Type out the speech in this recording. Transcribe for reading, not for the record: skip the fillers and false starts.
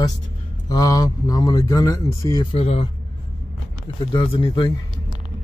Now I'm gonna gun it and see if it does anything.